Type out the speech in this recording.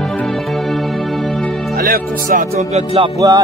Talè konsa tanpèt la pral.